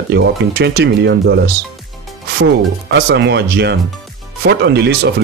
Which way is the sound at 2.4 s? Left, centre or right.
Right.